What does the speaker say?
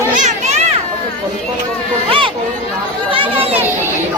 ಸ್ವಲ್ಪ ಸ್ವಲ್ಪ ಸ್ವಲ್ಪ.